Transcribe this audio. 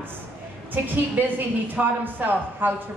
To keep busy, he taught himself how to